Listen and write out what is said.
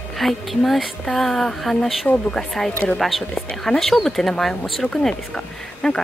はい、来ました。花菖蒲が咲いてる場所ですね。花菖蒲って名前面白くないですか？なんか。